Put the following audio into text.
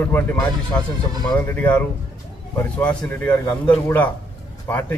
మాజీ శాసనసభ్యులు మదన్ రెడ్డి గారు, మరి సుహాసిని రెడ్డి గారు, వీళ్ళందరూ కూడా పార్టీ.